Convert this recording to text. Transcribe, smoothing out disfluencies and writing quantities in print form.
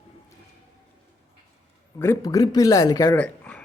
Grip ಇಲ್ಲ ಅಲ್ಲಿ ಕೆಳಗಡೆ.